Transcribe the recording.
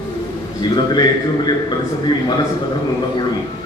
ജീവിതത്തിലെ ഏറ്റവും വലിയ പ്രതിസന്ധിയിൽ മനസ്സ് തകർന്നു നിന്നപ്പോഴും.